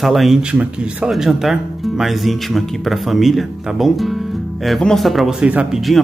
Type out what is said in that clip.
Sala íntima aqui, sala de jantar mais íntima aqui para a família, tá bom? Vou mostrar para vocês rapidinho.